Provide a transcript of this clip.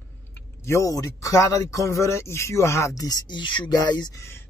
Yo, the catalytic converter, if you have this issue, guys,